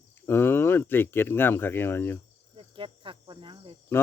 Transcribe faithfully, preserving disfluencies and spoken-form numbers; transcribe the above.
เออเลขเจ็ดงามคักยังว่าอยู่ เลขเจ็ดคักกว่าหยังเลข